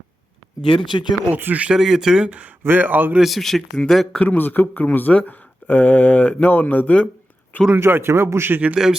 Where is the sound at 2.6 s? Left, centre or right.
Right.